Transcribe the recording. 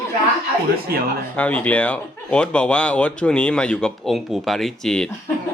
พูดแล้วเสียวเลย เอาอีกแล้ว โอ๊ตบอกว่าโอ๊ตช่วงนี้มาอยู่กับองค์ปู่ปาริจิต